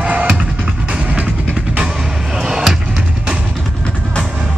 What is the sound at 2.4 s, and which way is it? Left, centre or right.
Music, centre.